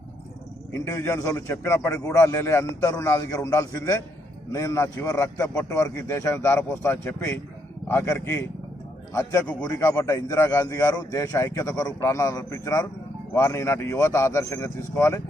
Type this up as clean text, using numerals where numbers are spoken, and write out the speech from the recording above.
Intelligence వాళ్ళు చెప్పినప్పటికీ కూడా లేలే అందరూ నా దగ్గర ఉండాల్సిందే, నేను నా చివరి రక్త బొట్టు వరకు ఈ దేశాన్ని దారపోస్తా అని చెప్పి ఆఖరికి హత్యకు గురి కాబట్ట ఇందిరాగాంధీ గారు దేశ ఐక్యత కొరకు ప్రాణాలు అర్పించినారు. వారిని ఈనాటి యువత ఆదర్శంగా తీసుకోవాలి.